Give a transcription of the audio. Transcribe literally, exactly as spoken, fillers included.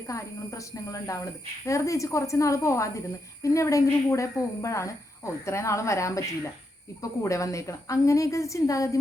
കാര്യങ്ങളും പ്രശ്നങ്ങളും ഉണ്ടാവുന്നത്. വേറെ ചേച്ചി കുറച്ച് നാൾ പോവാതിരുന്ന് പിന്നെ എവിടെയെങ്കിലും കൂടെ പോകുമ്പോഴാണ്, ഓ ഇത്രയും നാളും വരാൻ പറ്റിയില്ല, ഇപ്പൊ കൂടെ വന്നേക്കണം, അങ്ങനെയൊക്കെ ചിന്താഗതി.